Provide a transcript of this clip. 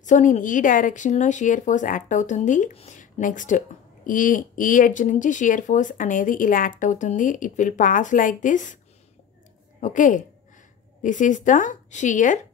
So నేను ఈ డైరెక్షన్లో shear force act అవుతుంది. నెక్స్ట్ ఈ ఎడ్జ్ నుంచి షియర్ ఫోర్స్ అనేది ఇలా యాక్ట్ అవుతుంది. It will pass like this. Okay, this is the shear.